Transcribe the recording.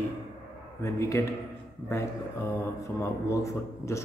When we get back from our work for just.